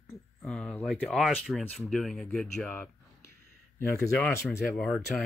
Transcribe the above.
like the Austrians from doing a good job. You know, because the Austrians have a hard time.